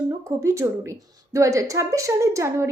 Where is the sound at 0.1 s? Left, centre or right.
Right.